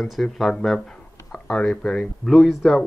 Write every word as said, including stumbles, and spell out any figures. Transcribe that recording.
See, flood map are appearing. Blue is the